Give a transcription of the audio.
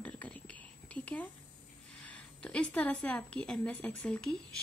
करेंगे, ठीक है। तो इस तरह से आपकी MS Excel की।